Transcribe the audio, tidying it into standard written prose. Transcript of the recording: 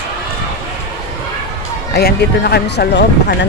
Ayan, dito na kami sa loob. Baka.